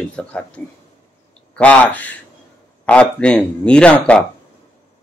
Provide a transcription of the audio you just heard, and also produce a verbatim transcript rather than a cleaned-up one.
दिखाती हूँ। काश आपने मीरा का।